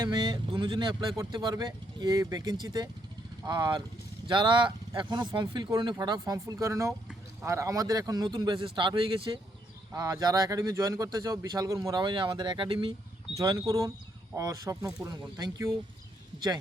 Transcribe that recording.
মেয়ে দুজনে অ্যাপ্লাই করতে পারবে এই ভ্যাকেন্সিতে। আর যারা এখনও ফর্ম ফিল করেনি, ফটাফট ফর্ম ফিল করে নাও। আর আমাদের এখন নতুন ব্যাচ স্টার্ট হয়ে গেছে। আর যারা একাডেমি জয়েন করতে চাও, বিশালগড় মোরাবাড়ি আমাদের একাডেমি জয়েন করুন আর স্বপ্ন পূরণ করুন। Thank you, Joy.